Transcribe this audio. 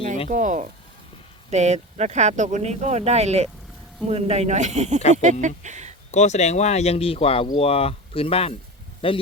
ไง ไหม ก็ แต่ราคาตกกว่านี้ก็ได้แหละหมื่นหน่อย ครับผม ก็แสดงว่ายังดีกว่าวัวพื้นบ้าน